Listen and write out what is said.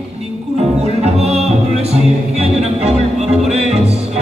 Ninguno culpable, si es que hay una culpa por eso.